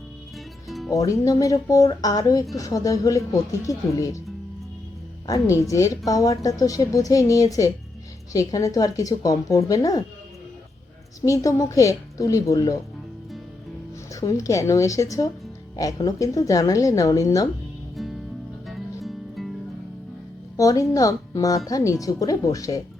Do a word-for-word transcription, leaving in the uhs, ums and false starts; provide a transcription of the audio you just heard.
অরিন্দমের ওপর আরও একটু সদয় হলে ক্ষতি কি তুলির? আর নিজের পাওয়ারটা তো সে বুঝেই নিয়েছে, সেখানে তো আর কিছু কম পড়বে না। স্মিত মুখে তুলি বলল, তুমি কেন এসেছো এখনো কিন্তু জানালে না অরিন্দম। অরিন্দম মাথা নিচু করে বসে।